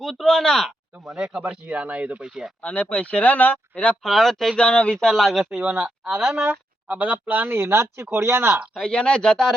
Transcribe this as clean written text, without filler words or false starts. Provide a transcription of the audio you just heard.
કૂતરોના. તો મને ખબર શીરાના એ તો પૈસા. અને પૈસા રે ને એના ફરાર થઈ જવાનો વિચાર લાગે છે એવાના. અરે ને આ બધા પ્લાન એના જ છે ખોડિયાના. થઈ ગયા ને જતા.